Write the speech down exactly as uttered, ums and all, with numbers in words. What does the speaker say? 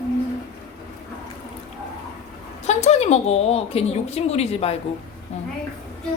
천천히 먹어. 괜히 욕심 부리지 말고. 응.